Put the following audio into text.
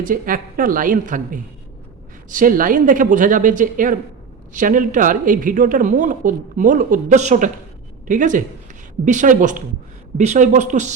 যে একটা লাইন থাকবে, সে লাইন দেখে বোঝা যাবে যে এর চ্যানেলটার, এই ভিডিওটার মূল উদ্দেশ্যটা কী, ঠিক আছে? বিষয়বস্তু।